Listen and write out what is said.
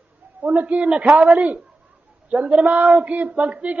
उनकी नखावली चंद्रमाओं की पंक्ति।